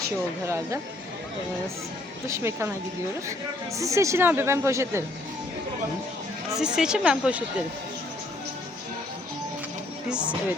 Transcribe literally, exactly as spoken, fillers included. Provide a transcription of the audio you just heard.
Şey oldu herhalde. Ee, dış mekana gidiyoruz. Siz seçin abi, ben poşetlerim. Siz seçin, ben poşetlerim. Biz evet.